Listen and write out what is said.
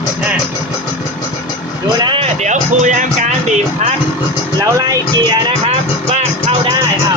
อ่ะ ดูนะ เดี๋ยวครูจะทำการบีบคลัตช์แล้วไล่เกียร์นะครับ ว่าเข้าได้อ้าว